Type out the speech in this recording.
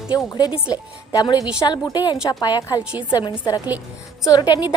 ते उघडे दिसले. त्यामुळे विशाल बुटे यांच्या पायाखालची जमीन सरकली. चोरट्यांनी.